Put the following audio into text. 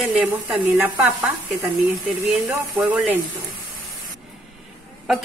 Tenemos también la papa, que también está hirviendo a fuego lento. Ok,